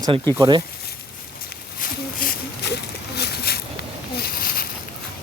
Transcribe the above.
কি করে?